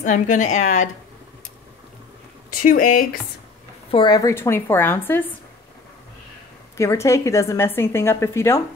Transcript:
I'm going to add 2 eggs for every 24 ounces. Give or take, it doesn't mess anything up if you don't.